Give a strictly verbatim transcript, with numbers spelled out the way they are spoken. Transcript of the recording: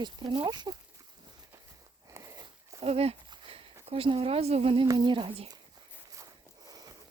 Щось приношу, але кожного разу вони мені раді.